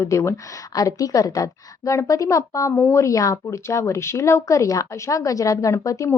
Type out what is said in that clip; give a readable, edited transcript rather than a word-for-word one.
देऊन आरती करतात. गणपती बाप्पा मोरया, पुढच्या वर्षी लवकर या अशा गजरात गणपती.